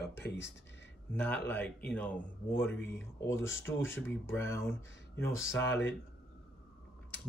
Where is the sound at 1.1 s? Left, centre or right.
Centre.